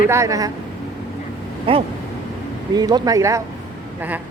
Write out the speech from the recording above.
ได้นะฮะ เอ้า มีรถมาอีกแล้วนะฮะ